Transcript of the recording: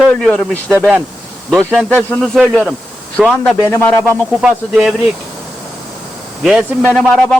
Söylüyorum işte ben. Doçente şunu söylüyorum. Şu anda benim arabamın kupası devrik. Gelsin benim arabam.